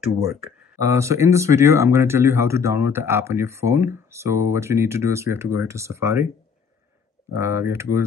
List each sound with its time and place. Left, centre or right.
0.7 s speech: centre
7.3 s speech: centre